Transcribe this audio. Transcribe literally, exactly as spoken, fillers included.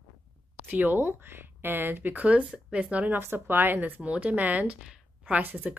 fuel, and because there's not enough supply and there's more demand, prices are